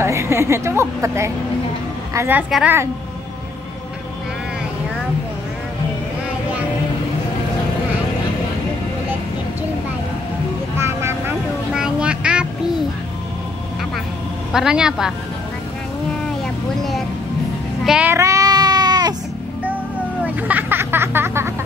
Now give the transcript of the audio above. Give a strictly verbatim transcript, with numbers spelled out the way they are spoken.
Cepet eh. Azza sekarang. Ayo bunga-bunga yang bulat kecil bayi di tanaman rumahnya Abi. Apa? Warnanya apa? Warnanya ya bulat. Keres. Betul.